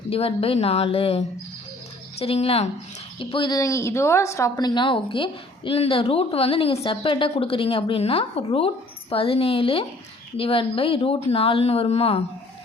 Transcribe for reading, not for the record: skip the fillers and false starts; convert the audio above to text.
Divide by 4, சரிங்களா? இப்போ இது இதோட ஸ்டாப் பண்ணிக்கலாம், ஓகே. இல்லை, இந்த ரூட் வந்து நீங்கள் செப்பரேட்டாக கொடுக்குறீங்க அப்படின்னா root 17 divide by root 4ன்னு வருமா?